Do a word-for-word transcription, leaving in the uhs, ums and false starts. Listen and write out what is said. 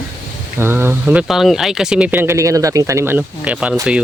Ah, may parang ay kasi may pinanggalingan ng dating tanim ano, kaya parang tuyo.